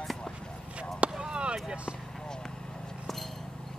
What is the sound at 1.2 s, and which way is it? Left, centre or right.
Basketball bounce, right.